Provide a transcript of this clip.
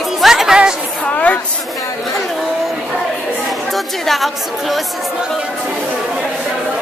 Whatever. Cards. Hello. Don't do that up so close. It's not good.